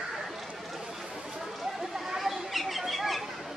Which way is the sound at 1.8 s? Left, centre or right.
Centre.